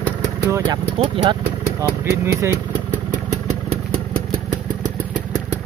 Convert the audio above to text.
Chưa dặm cút gì hết, còn zin nguyên si.